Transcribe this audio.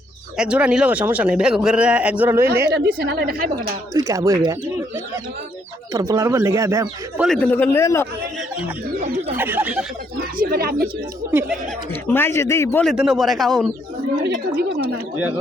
এক জোড়া নিল, সমস্যা নেই, ব্যাগ করে এক জোড়া লইলে। তুই খাবো এবার তোর পোলার বললে গা ব্যাগ বলি তো লইলো। মাইসে দেই বলি তো পরে খাওন।